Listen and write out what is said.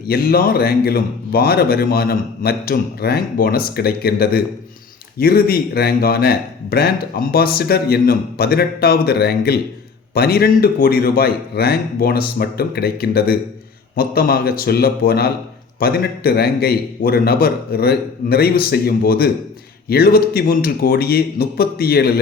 எல்லா ரேங்கிலும் வார வருமானம் மற்றும் ரேங்க் போனஸ் கிடைக்கின்றது. இறுதி ரேங்கான பிராண்ட் அம்பாசிடர் என்னும் 18வது ரேங்கில் 12 கோடி ரூபாய் ரேங்க் போனஸ் மட்டும் கிடைக்கின்றது. மொத்தமாக சொல்லப்போனால் 18 ரேங்கை ஒரு நபர் நிறைவு செய்யும் போது 73 கோடியே 37.